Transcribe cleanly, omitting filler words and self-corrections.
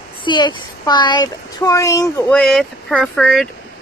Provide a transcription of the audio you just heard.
CX-5 Touring with preferred